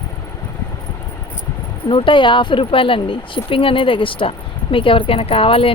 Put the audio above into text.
150 రూపాయలండి. షిప్పింగ్ అనేది ఎక్స్ట్రా. మీకు ఎవరికైనా కావాలి.